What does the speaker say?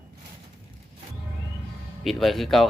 ปิดไว้คือเก่า